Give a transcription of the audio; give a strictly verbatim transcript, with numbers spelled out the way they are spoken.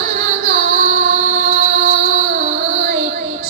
রাঙায়।